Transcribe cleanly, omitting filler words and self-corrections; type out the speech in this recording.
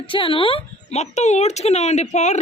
వచ్చాను, మొత్తం ఊడ్చుకున్నామండి పౌడర్.